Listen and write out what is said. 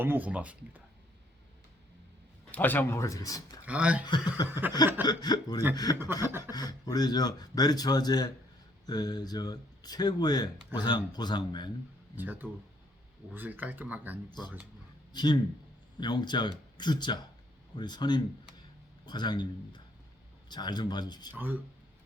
너무 고맙습니다. 다시 한번 보여드리겠습니다. 아이, 우리 저 메리츠화재 저 최고의 보상맨 제가 또 옷을 깔끔하게 안 입고 와가지고. 김영자 규자 우리 선임 과장님입니다. 잘 좀 봐주십시오. 아유.